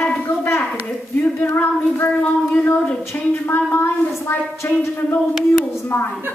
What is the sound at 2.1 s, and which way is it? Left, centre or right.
A woman's voice, centre.